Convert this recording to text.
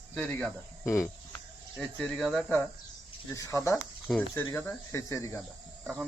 Cherry গাঁদা। এই cherry গাঁদাটা যে সাদা চেরি গাঁদা, সেই চেরি গাঁদা এখন।